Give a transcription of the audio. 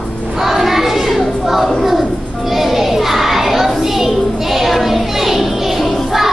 On a joue beaucoup de détails aussi. Et on écrit.